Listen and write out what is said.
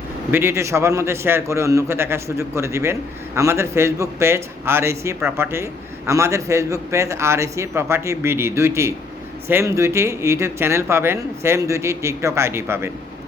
ভিডিওটি সবার মধ্যে শেয়ার করে অন্যকে দেখার সুযোগ করে দিবেন। আমাদের Facebook page RAC property, আমাদের Facebook page RAC property BD, দুইটি সেম দুইটি ইউটিউব চ্যানেল পাবেন, সেম দুইটি টিকটক আইডি পাবেন।